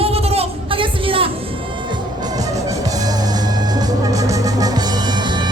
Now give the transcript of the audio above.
보도록 하겠습니다.